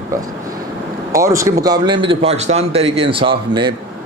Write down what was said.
पास। और उसके मुकाबले में जो पाकिस्तान तहरीक इंसाफ ने।